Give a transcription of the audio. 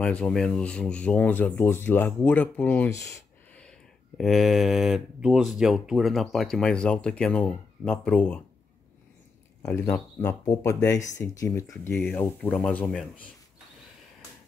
Mais ou menos uns 11 a 12 de largura por uns 12 de altura na parte mais alta, que é na proa. Ali na popa, 10 centímetros de altura mais ou menos.